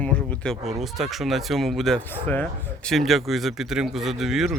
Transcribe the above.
Може бути опорос. Так що на цьому буде все. Всім дякую за підтримку, за довіру.